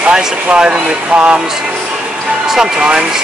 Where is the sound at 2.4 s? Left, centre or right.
Centre.